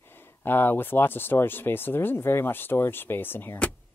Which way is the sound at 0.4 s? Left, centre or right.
Left.